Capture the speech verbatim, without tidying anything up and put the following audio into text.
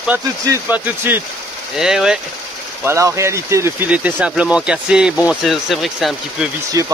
Pas tout de suite, pas tout de suite. Eh ouais. Voilà, en réalité, le fil était simplement cassé. Bon, c'est vrai que c'est un petit peu vicieux.